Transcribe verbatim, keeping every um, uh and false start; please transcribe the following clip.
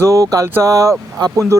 जो कालचा आपण जो.